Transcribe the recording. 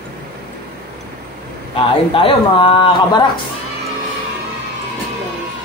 Kain tayo mga kabaraks.